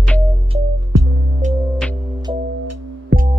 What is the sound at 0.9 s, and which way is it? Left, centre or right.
Music, right.